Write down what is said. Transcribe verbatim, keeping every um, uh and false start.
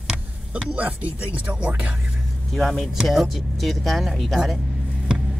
Lefty things don't work out here. Do you want me to oh. do the gun, or you got it?